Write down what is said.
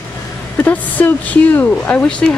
But that's so cute. I wish they